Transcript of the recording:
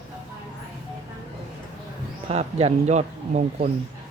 ภาพยันยอดมงคล